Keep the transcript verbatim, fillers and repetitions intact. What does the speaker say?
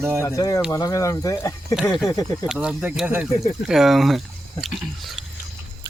మన మీద అమ్మితే. అదంతా కేసు అవుతుంది. ఆ.